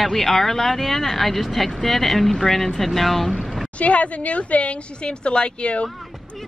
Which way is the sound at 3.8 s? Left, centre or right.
Left.